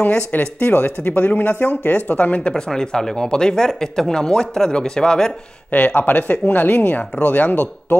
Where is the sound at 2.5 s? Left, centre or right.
Centre.